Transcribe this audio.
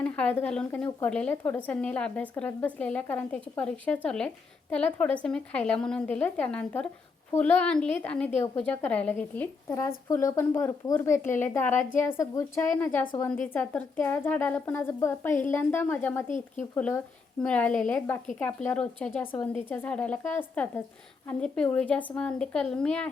आणि हळद घालून कनी उकडलेलं. थोडंसं नील अभ्यास करत बसलेला, कारण त्याची परीक्षा चालू आहे. त्याला थोडंसं मी खायला म्हणून दिलं. त्यानंतर फुलं आणलीत आणि देवपूजा करायला घेतली. तर आज फुलं पण भरपूर भेटलेले. दारात जे असं गुच्छ आहे ना जास्वंदीचा, तर त्या झाडाला पण आज पहिल्यांदा माझ्या मते इतकी फुलं मिळालेली आहेत. बाकी काय आपल्या रोजच्या जास्वंदीच्या झाडाला काय असतातच. आणि पिवळी जास्वंदी कलमी आहे.